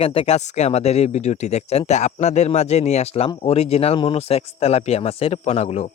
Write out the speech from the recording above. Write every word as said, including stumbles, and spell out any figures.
এখান থেকে আজকে আমাদের এই ভিডিওটি দেখছেন, তাই আপনাদের মাঝে নিয়ে আসলাম original monosex tilapia মাছের পোনাগুলো।